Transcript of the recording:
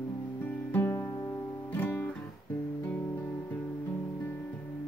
(no speech)